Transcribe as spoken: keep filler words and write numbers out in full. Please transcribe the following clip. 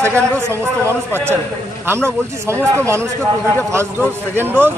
Second dose সমস্ত মানুষ পাচ্ছে না। আমরা বলছি সমস্ত মানুষকে কোভিডে first dose, second dose.